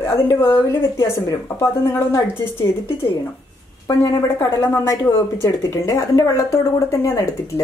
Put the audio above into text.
അതിൻ്റെ വേവിൽ വ്യത്യാസം വരും. അപ്പോൾ അത് നിങ്ങളൊന്ന് അഡ്ജസ്റ്റ് ചെയ്തിട്ട് ചെയ്യണം. അപ്പം ഞാനിവിടെ കടല നന്നായിട്ട് വേവിപ്പിച്ചെടുത്തിട്ടുണ്ട്. അതിൻ്റെ വെള്ളത്തോടു കൂടെ തന്നെയാണ് എടുത്തിട്ടുള്ളത്.